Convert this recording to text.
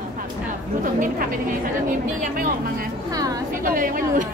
ค่ะพูดถึงมิ้นท์ค่ะเป็นยังไงคะเรื่องนี้นี่ยังไม่ออกมาไง ค่ะ พี่ก็เลยยังไม่รู้